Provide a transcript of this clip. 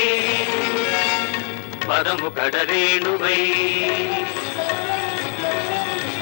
పదము కడరేణువై.